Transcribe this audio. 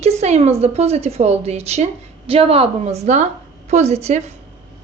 İki sayımız da pozitif olduğu için cevabımız da pozitif.